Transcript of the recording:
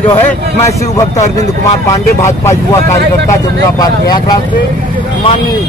जो है, मैं शिव भक्त अरविंद कुमार पांडे, भाजपा युवा कार्यकर्ता, जमुना पार प्रयागराज से। माननीय।